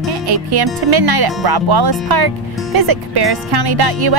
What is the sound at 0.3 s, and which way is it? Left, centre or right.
Speech, right.